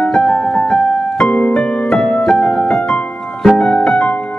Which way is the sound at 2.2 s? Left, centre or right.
Centre.